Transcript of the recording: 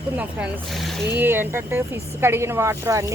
Friends, ఈ ఏంటంటే fish కడిగిన వాటర్ అన్నీ.